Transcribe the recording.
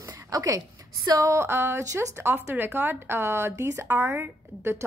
Okay, so just off the record, these are the